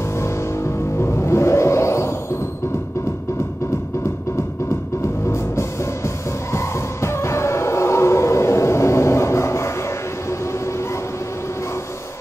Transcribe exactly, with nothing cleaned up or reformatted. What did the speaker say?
(no speech)